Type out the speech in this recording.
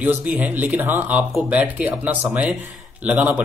भी हैं, लेकिन हाँ, आपको बैठ के अपना समय लगाना पड़ेगा।